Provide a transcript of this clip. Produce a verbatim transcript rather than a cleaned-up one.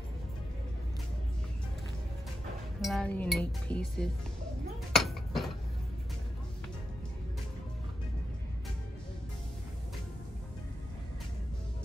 A lot of unique pieces.